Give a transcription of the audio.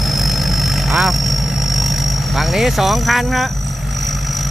เอา ฝั่งนี้สองคันฮะ